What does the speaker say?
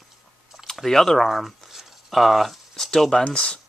The other arm still bends.